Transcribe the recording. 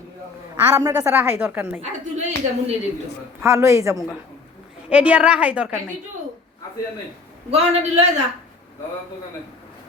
আর আপনার কাছে রাহাই দরকার নাই। আরে তুই লই যা মুন্নি একটু। ভালো এই যাবো গা, এডি আর রাহাই দরকার নাই। টিটু, গহনাটি লয়ে যা। দাদা দোকানে।